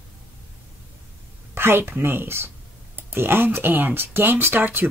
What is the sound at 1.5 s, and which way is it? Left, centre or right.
Speech, right.